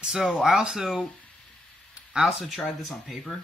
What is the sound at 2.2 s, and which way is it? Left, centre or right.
Speech, centre.